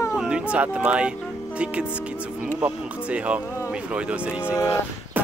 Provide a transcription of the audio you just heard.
Und 19. Mai. Tickets gibt es auf muba.ch. Wir freuen uns riesig.